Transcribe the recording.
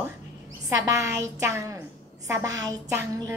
สบายจัง สบายจังเล